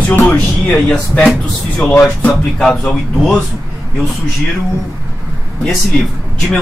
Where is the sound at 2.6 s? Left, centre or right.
Centre.